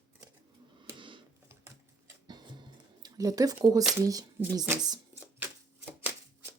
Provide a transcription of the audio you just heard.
Для тих, в кого свій бізнес.